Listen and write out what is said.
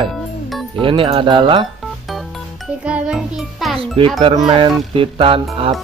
Ini adalah Speakerman Titan. Speakerman Titan.